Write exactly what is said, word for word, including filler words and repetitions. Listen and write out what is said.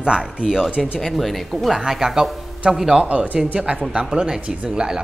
Giải thì ở trên chiếc S mười này cũng là hai ca cộng. Trong khi đó ở trên chiếc iPhone tám Plus này chỉ dừng lại là.